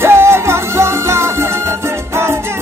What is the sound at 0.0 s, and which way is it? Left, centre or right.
Music, right.